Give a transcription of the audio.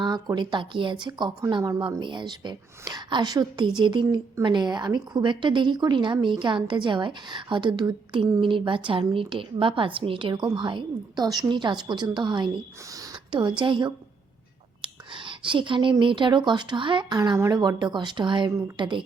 করে তাকিয়ে আছে কখন আমার মাম্মি আসবে। আর সত্যি যেদিন মানে আমি খুব একটা দেরি করি না মেয়েকে আনতে যাওয়ায়, হয়তো 2-3 মিনিট বা 4 মিনিটে বা 5 মিনিট এরকম হয়, 10 মিনিট আজ পর্যন্ত হয়নি। তো যাই হোক, সেখানে মেয়েটারও কষ্ট হয় আর আমারও বড্ড কষ্ট হয় মুখটা দেখে।